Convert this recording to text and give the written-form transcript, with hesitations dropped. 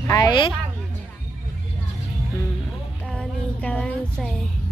ไผ ตอนนี้กำลังใส่